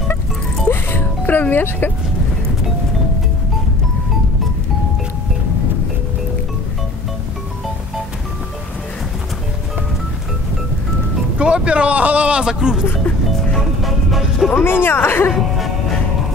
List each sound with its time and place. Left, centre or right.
0.7 s music: left
11.3 s speech: right
13.8 s music: centre
14.5 s speech: left
15.3 s music: centre